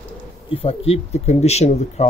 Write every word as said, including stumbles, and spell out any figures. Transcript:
If I keep the condition of the car.